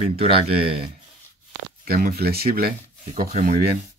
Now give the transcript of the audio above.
Pintura que es muy flexible y coge muy bien.